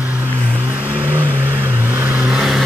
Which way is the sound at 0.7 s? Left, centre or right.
Right.